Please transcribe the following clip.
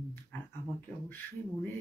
আর আমাকে অবশ্যই মনে